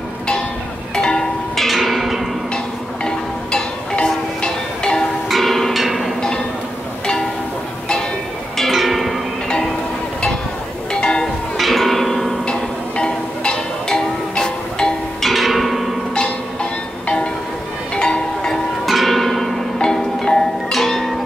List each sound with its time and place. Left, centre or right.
0.9 s music: centre
1.6 s music: centre
2.5 s music: centre
5.3 s music: centre
8.5 s music: centre
10.9 s music: centre
11.5 s music: centre
12.9 s music: centre
15.2 s music: centre
17.9 s music: centre
18.9 s music: centre